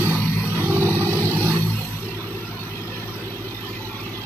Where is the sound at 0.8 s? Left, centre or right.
Right.